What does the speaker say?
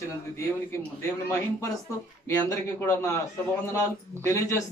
దేవుని మహింపరుస్తూ మీ అందరికీ కూడా నా శుభవందనాలు తెలియజేస్తూ.